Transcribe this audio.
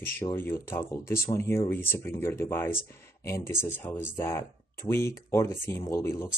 Sure you toggle this one here, respring your device, and this is how is that tweak or the theme will be looks.